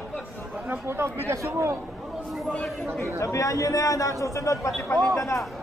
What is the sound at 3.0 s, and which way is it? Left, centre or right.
A man's voice, left.